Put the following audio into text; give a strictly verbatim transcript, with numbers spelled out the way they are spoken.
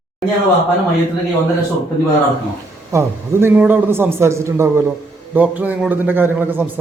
ഞങ്ങൾ വാപ്പാനെ മയ്യത്തിലേക്ക് ഒന്നര ലക്ഷം ഉറുപ്പിക വേറെ അടക്കണം. ആ, അത് നിങ്ങളോട് അവിടുന്ന് സംസാരിച്ചിട്ടുണ്ടാവുമല്ലോ. ഡോക്ടർ നിങ്ങളോട് ഇതിന്റെ കാര്യങ്ങളൊക്കെ സംസാരിച്ചു.